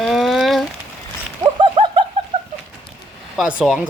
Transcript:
ปลาสอง